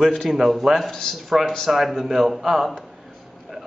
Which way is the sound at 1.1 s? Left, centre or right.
Centre.